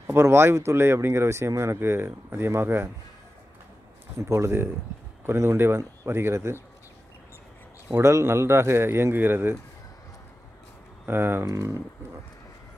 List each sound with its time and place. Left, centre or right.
0.0 s speech: right
4.2 s speech: right
7.9 s speech: right
11.1 s speech: right